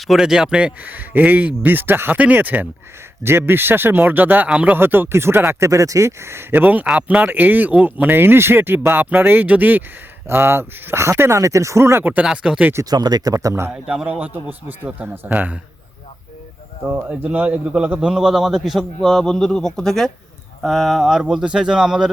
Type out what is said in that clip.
করে যে আপনি এই বীজটা হাতে নিয়েছেন, যে বিশ্বাসের মর্যাদা আমরা হয়তো কিছুটা রাখতে পেরেছি, এবং আপনার এই মানে ইনিশিয়েটিভ বা আপনার এই যদি হাতে না নিতেন, শুরু না করতেন, আজকে হয়তো এই চিত্র আমরা দেখতে পারতাম না। হ্যাঁ, এটা আমরাও হয়তো বুঝতে পারতাম না স্যার। হ্যাঁ। তো এই জন্য এগ্রিকোলাকে ধন্যবাদ আমাদের কৃষক বন্ধুর পক্ষ থেকে। আর বলতে চাই যেন আমাদের।